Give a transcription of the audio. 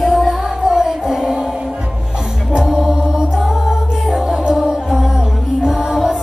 を越えて。届ける言葉を今。